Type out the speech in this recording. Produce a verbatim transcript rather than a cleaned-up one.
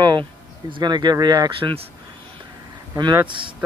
He's gonna get reactions. I mean, that's.